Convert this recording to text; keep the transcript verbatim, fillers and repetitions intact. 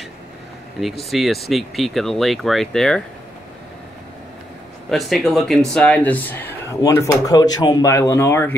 And you can see a sneak peek of the lake right there. Let's take a look inside this wonderful coach home by Lennar.